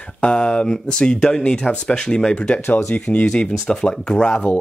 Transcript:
So you don't need to have specially made projectiles. You can use even stuff like gravel.